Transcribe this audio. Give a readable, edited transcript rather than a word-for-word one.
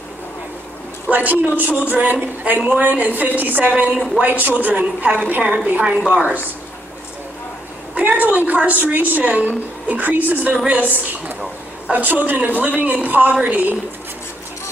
Latino children and 1 in 57 white children have a parent behind bars. Parental incarceration increases the risk of children of living in poverty.